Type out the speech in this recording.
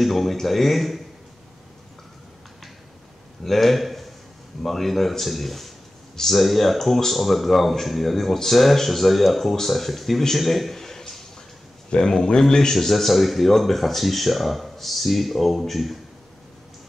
דרומית לאי למרינה הרצליה. זה יהיה הקורס overground שלי. אני רוצה שזה יהיה הקורס האפקטיבי שלי, והם אומרים לי שזה צריך להיות בחצי שעה, COG.